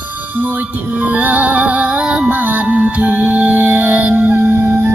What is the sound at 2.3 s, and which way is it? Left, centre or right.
Music, right.